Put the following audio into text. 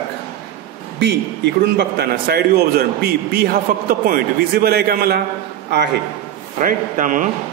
B इकडून बघताना side view observe, B हा फक्त पॉईंट विजिबल आहे का मला? आहे, राईट. त्यामुळं.